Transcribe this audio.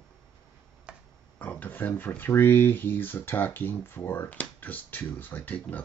I'll defend for 3. He's attacking for just 2, so I take nothing.